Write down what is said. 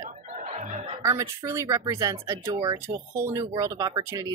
ARMA truly represents a door to a whole new world of opportunities.